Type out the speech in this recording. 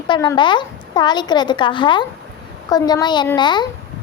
இப்போ நம்ம தாளிக்கிறதுக்காக கொஞ்சமாக எண்ணெய்.